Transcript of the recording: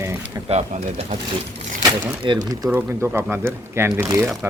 একটা আপনাদের দেখাচ্ছি, দেখুন এর ভিতরেও কিন্তু আপনাদের ক্যান্ডি দিয়ে আপনার।